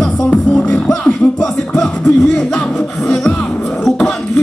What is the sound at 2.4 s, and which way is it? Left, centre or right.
Music, centre.